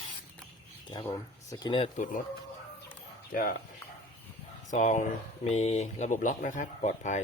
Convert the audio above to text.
ครับผมสกินเนอร์ตูดมด จะ ซองมีระบบล็อกนะครับ ปลอดภัย